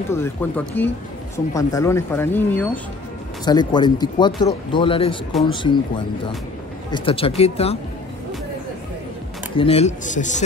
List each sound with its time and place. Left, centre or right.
0.1 s speech: centre
9.6 s speech: centre